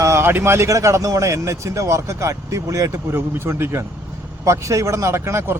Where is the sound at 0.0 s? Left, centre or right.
Right.